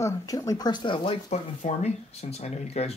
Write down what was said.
Gently press that like button for me, since I know you guys